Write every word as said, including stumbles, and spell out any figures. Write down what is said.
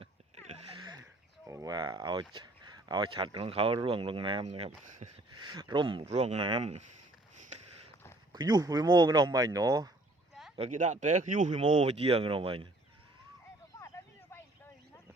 ผมว่าเอา เอาฉัดของเขาร่วงลงน้ำนะครับ ร่มร่วงน้ำ คือยุไปโม่กันเนาะไม่เนาะ ก็กิดะแต่คือยุไปโม่ไปเจียงเนาะไม่